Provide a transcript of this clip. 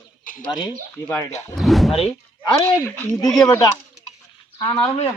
বাড়ি? এই বাড়িটা। বাড়ি? আরে এদিকে বেটা। খানার লইয়া।